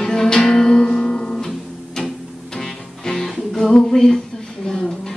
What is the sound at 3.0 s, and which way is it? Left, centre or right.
Music, centre.